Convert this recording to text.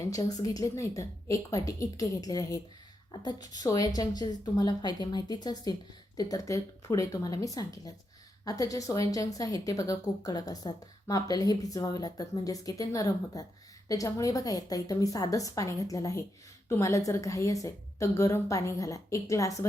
Chunks घेतलेत नाही तर एक वाटी इतके घेतलेले आहेत. आता सोया चंक्सचे तुम्हाला फायदे माहितीच असतील ते तर ते पुढे तुम्हाला मी सांगेलच. आता जे सोया चंक्स आहेत ते बघा खूप कडक असतात, मग आपल्याला हे भिजवावे लागतात, म्हणजेच की ते नरम होतात. त्याच्यामुळे बघा आता इथं मी साधंच पाणी घातलेलं आहे. तुम्हाला जर घाई असेल तर गरम पाणी घाला, एक ग्लासभर.